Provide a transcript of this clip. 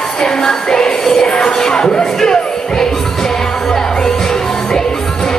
Let's go. Bass down low. Bass.